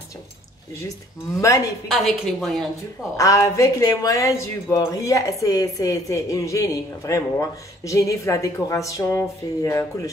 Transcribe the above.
Juste magnifique. Avec les moyens du bord. Avec les moyens du bord. هي c'est une génie vraiment. Génie في la décoration، في كلش.